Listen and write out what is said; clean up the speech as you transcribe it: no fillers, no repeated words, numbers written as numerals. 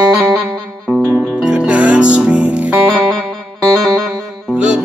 Could not speak. Love.